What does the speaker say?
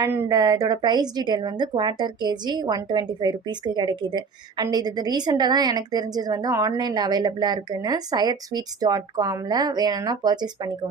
And இதோட price detail வந்து quarter KG 125 ருபீஸ்க்கு கிடைக்கிது. அண்ட் இது ரீசெண்டாக தான் எனக்கு தெரிஞ்சது வந்து ஆன்லைனில் அவைலபிளாக இருக்குன்னு. sayadsweets.comல வேணும்னா பர்ச்சேஸ் பண்ணிக்கோங்க.